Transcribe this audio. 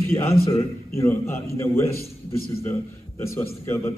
He answered, in the West, this is the swastika, but